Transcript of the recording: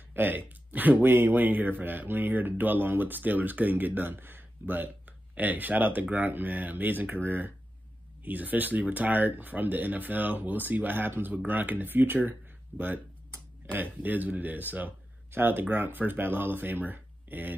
Hey, we ain't here for that. We ain't here to dwell on what the Steelers couldn't get done. But, hey, shout out to Gronk, man. Amazing career. He's officially retired from the NFL. We'll see what happens with Gronk in the future. But, hey, it is what it is. So, shout out to Gronk, first ballot Hall of Famer. And